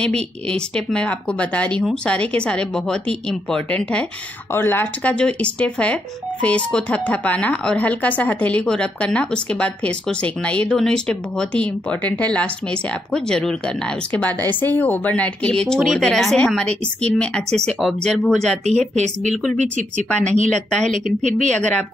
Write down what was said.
भी स्टेप मैं आपको बता रही हूँ सारे के सारे बहुत ही इम्पोर्टेंट है। और लास्ट का जो स्टेप है फेस को थपथपाना और हल्का सा हथेली को रब करना, उसके बाद फेस को सेकना, ये दोनों स्टेप बहुत ही इंपॉर्टेंट है। लास्ट में इसे आपको जरूर करना है। उसके बाद ऐसे ही ओवरनाइट के लिए पूरी तरह से हमारे स्किन में अच्छे से ऑब्जर्व हो जाती है, फेस बिल्कुल भी चिपचिपा नहीं लगता है। लेकिन फिर भी अगर आपको